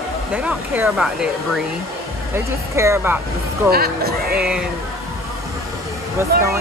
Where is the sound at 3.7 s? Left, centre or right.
Right.